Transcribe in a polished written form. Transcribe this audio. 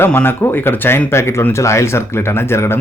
మనకు ఇక్కడ చైన్ ప్యాకెట్లో నుంచి ఆయిల్ సర్క్యులేట్ అనేది జరగడం.